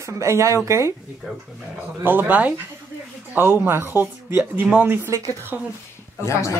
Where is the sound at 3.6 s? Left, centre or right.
Right.